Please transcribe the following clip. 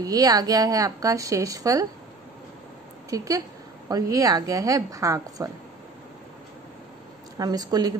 ये आ गया है आपका शेषफल, ठीक है, और ये आ गया है भागफल। हम इसको लिख